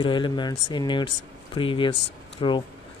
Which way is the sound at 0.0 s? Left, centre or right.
Centre.